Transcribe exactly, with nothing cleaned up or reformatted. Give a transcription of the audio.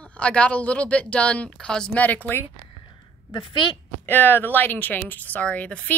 I got a little bit done cosmetically. The feet, uh, the lighting changed, sorry. The feet.